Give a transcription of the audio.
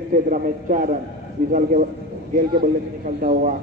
क्षेत्र में 4 रन विशाल के गेल के बल्ले से निकलता हुआ।